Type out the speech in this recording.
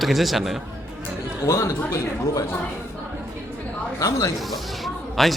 괜찮지 않나요? 원하는 조건이 물어봐야지. 아무나 해줄까? 아니지.